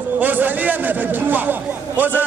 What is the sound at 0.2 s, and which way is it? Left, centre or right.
A man's voice, right.